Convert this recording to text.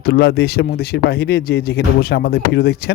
দেশ এবং দেশের বাহিরে যে যেখানে বসে আমাদের ভিডিও দেখছেন।